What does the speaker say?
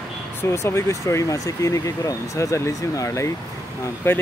सो सबैको स्टोरीमा चाहिँ केही न केही कुरा हुन्छ जसले चाहिँ उनीहरूलाई कहिले।